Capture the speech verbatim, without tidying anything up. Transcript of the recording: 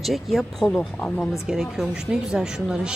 Ya polo almamız gerekiyormuş. Ne güzel şunların.